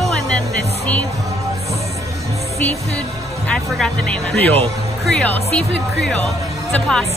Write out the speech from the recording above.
And then the seafood, I forgot the name of it. Creole. Creole, seafood Creole. It's a pasta.